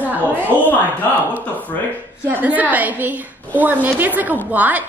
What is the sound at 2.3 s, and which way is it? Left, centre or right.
A woman's voice, right.